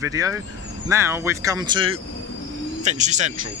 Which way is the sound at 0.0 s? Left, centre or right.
Centre.